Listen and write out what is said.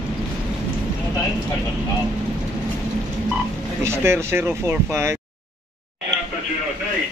Star 045.